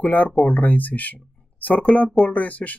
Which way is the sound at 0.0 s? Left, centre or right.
Left.